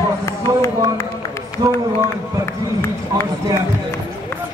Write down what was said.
Was slow one, but clean hit on the tap.